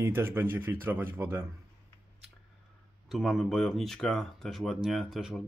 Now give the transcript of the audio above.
I też będzie filtrować wodę. Tu mamy bojowniczka, też ładnie, też